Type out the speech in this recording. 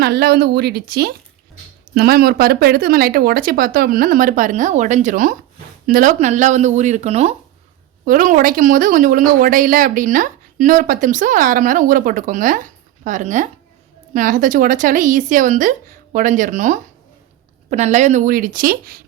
நல்லா வந்து ஊறிடுச்சு. இந்த மாதிரி ஒரு பருப்பை எடுத்து இந்த மாதிரி லைட்டாக உடச்சி பார்த்தோம் அப்படின்னா இந்த மாதிரி பாருங்கள் உடஞ்சிரும். இந்த அளவுக்கு நல்லா வந்து ஊறி இருக்கணும். ஒழுங்கு உடைக்கும் போது கொஞ்சம் ஒழுங்காக உடையில அப்படின்னா இன்னொரு 10 நிமிஷம் ஒரு அரை மணி நேரம் ஊற போட்டுக்கோங்க. பாருங்கள், நகத்தை வச்சு உடைச்சாலே ஈஸியாக வந்து உடஞ்சிடணும். இப்போ நல்லாவே வந்து ஊறிடுச்சு.